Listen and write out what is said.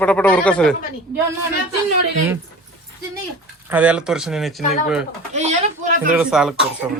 ಪಟ ಪಟ ಹುರ್ಕಸರಿ. ಅದೆಲ್ಲ ತೋರಿಸಿ ನೀನು ಚಿನ್ನಿಗೆ ಹಿಂದ್ಗಡೆ ಸಾಲಕ್ಕೆ ತೋರ್ಸೋದು.